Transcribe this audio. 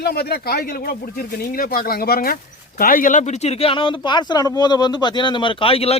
எல்லாம் பார்த்தீங்கன்னா காய்கள் கூட பிடிச்சிருக்கு, நீங்களே பார்க்கலாம். அங்கே பாருங்க, காய்கள்லாம் பிடிச்சிருக்கு. ஆனால் வந்து பார்சல் அனுப்பும்போது வந்து பார்த்தீங்கன்னா இந்த மாதிரி காய்கள்லாம்.